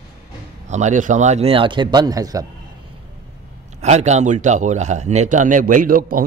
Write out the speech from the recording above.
हमारे समाज में आंखें बंद हैं सब, हर काम उल्टा हो रहा है। नेता में वही लोग पहुँच।